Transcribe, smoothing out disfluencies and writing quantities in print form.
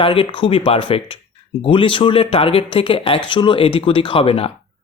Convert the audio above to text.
Target খুবই perfect. গুলি ছুড়লে target থেকে এক চুলও এদিক ওদিক হবে না।